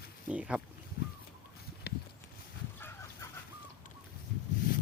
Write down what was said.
นี่ครับ